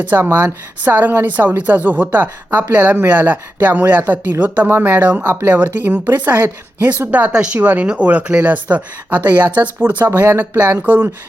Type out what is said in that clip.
चा मान सारंग आणि सावलीचा जो होता आपल्याला मिळाला. त्यामुळे आता तिलोत्तमा मॅडम आपल्यावरती इम्प्रेस आहेत हे सुद्धा आता शिवानीने ओळखलेलं असतं. आता याचाच पुढचा भयानक प्लॅन करून.